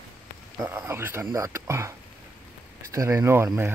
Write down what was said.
Ah, questo è andato. Questo era enorme.